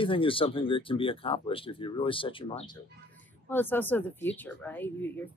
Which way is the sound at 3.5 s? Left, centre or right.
Centre.